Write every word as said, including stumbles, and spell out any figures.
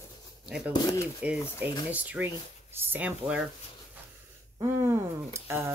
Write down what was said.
I believe, is a mystery sampler mm, of